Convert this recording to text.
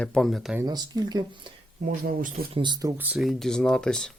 Не пам'ятаю, наскільки, можна ось тут інструкції дізнатись.